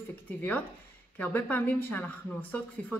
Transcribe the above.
אפקטיביות, כי הרבה פעמים שאנחנו עושות כפיפות.